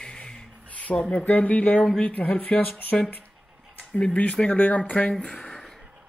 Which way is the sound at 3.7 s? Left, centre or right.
Left.